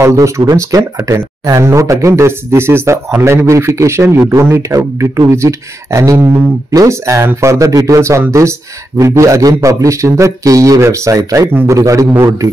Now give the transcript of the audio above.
All those students can attend. And note again, this is the online verification. You don't need to visit any place, and further details on this will be again published in the KEA website, right, regarding more details.